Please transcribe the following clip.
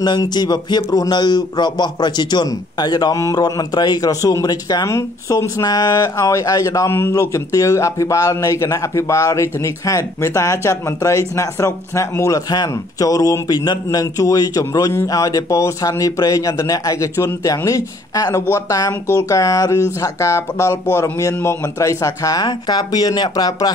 និងជីវភាពរស់នៅរបស់ប្រជាជន។ ឯកឧត្តមរដ្ឋមន្ត្រីក្រសួងពាណិជ្ជកម្មសូមស្នើឲ្យឯកឧត្តមលោកជំទាវអភិបាលនៃគណៈអភិបាលរាជធានីខេត្តមេត្តាចាត់មន្ត្រីថ្នាក់ស្រុកថ្នាក់មូលដ្ឋានចូលរួមពិនិត្យនិងជួយជំរុញឲ្យដេប៉ូស្ថានីយ៍ប្រេងឥន្ធនៈឯកជនទាំងនេះអនុវត្តតាមគោលការណ៍ឬសហការផ្ដល់ព័ត៌មានមកមន្ត្រីសាខាការពារអ្នកប្រើប្រាស់។